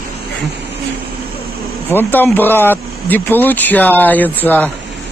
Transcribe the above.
Вон там брат, не получается.